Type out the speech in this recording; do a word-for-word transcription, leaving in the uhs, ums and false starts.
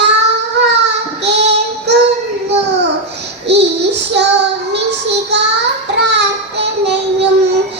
കേൾക്കുന്നു ഈശോ മിശിഹാ പ്രാർത്ഥനയും.